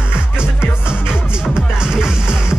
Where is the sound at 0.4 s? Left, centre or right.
Centre.